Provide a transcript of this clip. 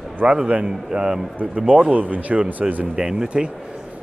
Rather than the model of insurance is indemnity.